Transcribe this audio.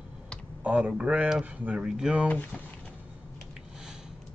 Autograph. There we go.